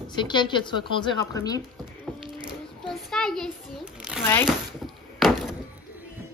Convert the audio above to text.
C'est quel que tu vas conduire en premier? Je penserai à Jessie. Ouais.